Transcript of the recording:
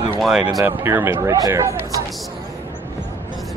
The wine in that pyramid right there.